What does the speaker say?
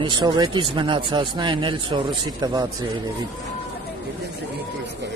Սովետից մնացածն է, այն էլ Սորոսի տված է երևի։